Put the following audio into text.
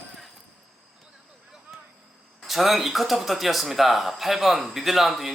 저는 2쿼터부터 뛰었습니다. 8번 미들라운드.